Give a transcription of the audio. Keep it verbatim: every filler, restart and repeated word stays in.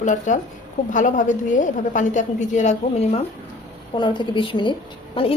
পোলার চাল খুব ভালোভাবে ধুয়ে এভাবে পানিতে এখন ভিজিয়ে রাখবো মিনিমাম পনেরো থেকে বিশ মিনিট। মানে।